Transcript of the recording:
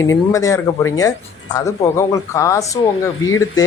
நிம்மதியாக இருக்க போகிறீங்க. அது போக உங்களுக்கு காசும் உங்கள் வீடு.